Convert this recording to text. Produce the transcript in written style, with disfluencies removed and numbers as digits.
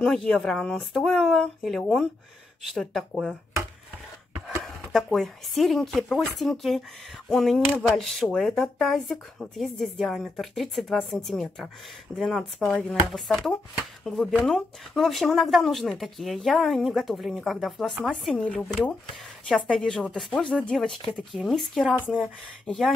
1 евро оно стоило, или он, что это такое? Такой серенький, простенький, он и небольшой, этот тазик. Вот есть здесь диаметр 32 сантиметра, 12,5 в высоту, глубину. Ну, в общем, иногда нужны такие. Я не готовлю никогда в пластмассе, не люблю. Часто вижу, вот используют девочки такие миски разные. Я